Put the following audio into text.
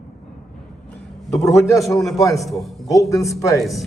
Доброго дня, шановне панство. Golden Space.